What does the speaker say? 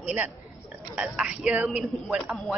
Mu'minat al ahya minhum wal amwat.